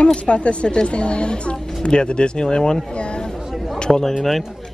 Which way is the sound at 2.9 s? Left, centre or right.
Left.